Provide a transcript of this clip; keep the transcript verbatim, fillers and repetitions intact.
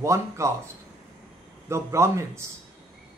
One caste, the Brahmins.